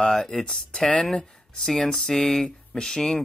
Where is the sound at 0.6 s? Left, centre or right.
Left.